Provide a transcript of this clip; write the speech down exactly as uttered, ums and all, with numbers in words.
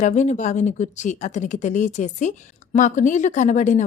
త్రవ్విన బావిని గూర్చి అతనికి తెలియచేసి, మాకు నీళ్లు కనబడిన.